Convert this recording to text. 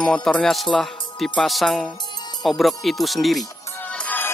Motornya setelah dipasang obrok itu sendiri.